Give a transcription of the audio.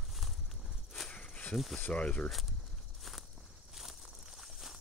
Synthesizer.